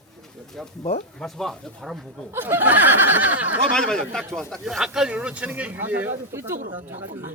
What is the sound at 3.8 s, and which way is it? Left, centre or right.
A man's voice, centre.